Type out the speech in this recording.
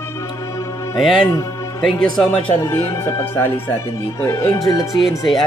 Ayan. Thank you so much, Annalyn, sa pagsali sa atin dito. Angel Locsin, say.